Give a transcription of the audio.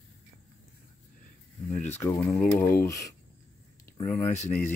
And they just go in them little holes real nice and easy.